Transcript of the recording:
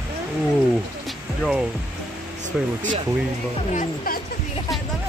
Ooh, yo, this thing looks clean, bro.